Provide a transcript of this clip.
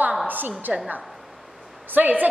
妄性真呐。所以这。